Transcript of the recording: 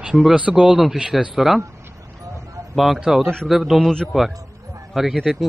Şimdi burası Golden Fish Restoran. Bangtao'da. Şurada bir domuzcuk var. Hareket etmeyi.